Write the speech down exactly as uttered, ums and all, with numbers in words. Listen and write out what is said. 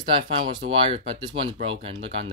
That I found was the wires, but this one's broken. Look on the